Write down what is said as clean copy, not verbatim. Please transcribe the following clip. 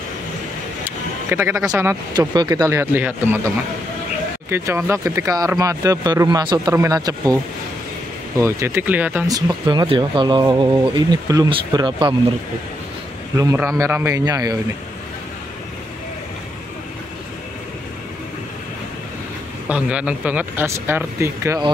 Kita ke sana, coba kita lihat-lihat teman-teman. Oke, contoh ketika armada baru masuk Terminal Cepu. Oh, jadi kelihatan semak banget ya kalau ini belum seberapa menurutku. Belum rame-ramenya ya ini. Wah, ganteng banget SR3.